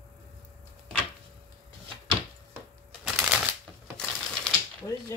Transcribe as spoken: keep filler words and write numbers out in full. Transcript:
What is